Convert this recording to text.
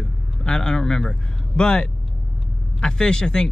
I don't remember. But I fished, I think,